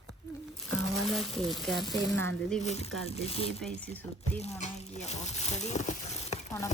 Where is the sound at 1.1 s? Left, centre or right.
Centre.